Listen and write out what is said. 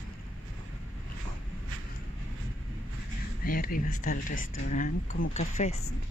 Ahí arriba está el restaurante, como cafés.